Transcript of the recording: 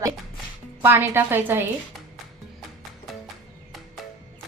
पाणी टाकायचं आहे.